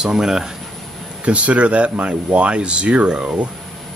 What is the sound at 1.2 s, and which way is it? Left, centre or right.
Speech, right.